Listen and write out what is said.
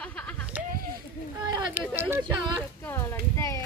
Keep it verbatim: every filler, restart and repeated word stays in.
哎呀，这小路上。